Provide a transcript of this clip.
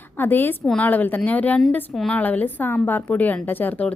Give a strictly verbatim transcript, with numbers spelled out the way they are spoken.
അതേ സ്പൂൺ അളവിൽ തന്നെ ഞാൻ ഒരു രണ്ട് സ്പൂൺ അളവിൽ സാമ്പാർ പൊടിയാണ് കേട്ടോ ചേർത്ത് കൊടുത്തത്.